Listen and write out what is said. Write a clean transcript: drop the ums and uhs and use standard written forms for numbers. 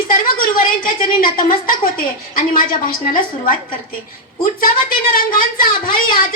सर्व गुरुवरांच्या चरणी नतमस्तक होते आणि माझ्या भाषणाला सुरुवात करते. उत्सवतेन रंगांचा आभाळी आज.